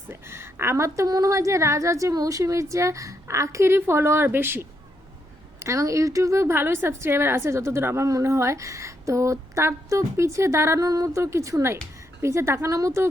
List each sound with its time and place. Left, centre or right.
0.1 s speech: right
1.0 s speech: right
5.5 s speech: right
10.8 s a woman's voice: right